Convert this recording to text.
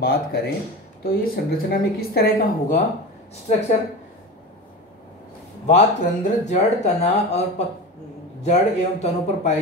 बात करें तो ये संरचना में किस तरह का होगा स्ट्रक्चर। वातरंध्र जड़, तना और जड़ एवं तनों पर पाए।